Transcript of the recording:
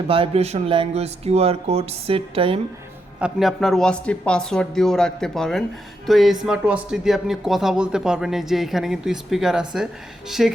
Vibration, language, QR code, set time. আপনি আপনার ওয়াচটি password দিয়েও রাখতে পারবেন। তো এই স্মার্ট ওয়াচটি দিয়ে আপনি কথা বলতে পারবেন। এই যে এখানে কিন্তু স্পিকার আছে। সে।